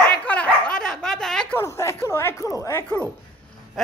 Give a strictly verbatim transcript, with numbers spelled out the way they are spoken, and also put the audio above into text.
Eccola, guarda, guarda, eccolo, eccolo, eccolo, eccolo.